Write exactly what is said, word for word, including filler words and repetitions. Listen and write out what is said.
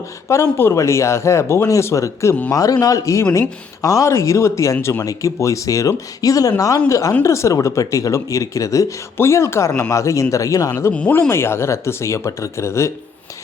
பரம்பூர் வழியாக புவனேஸ்வருக்கு மறுநாள் ஈவினிங் ஆறு இருபத்தி அஞ்சு மணிக்கு போய் சேரும். இதில் நான்கு அன்ரிசர்வ்டு பெட்டிகளும் இருக்கிறது. புயல் காரணமாக இந்த ரயிலானது முழுமையாக ரத்து செய்யப்பட்டிருக்கிறது.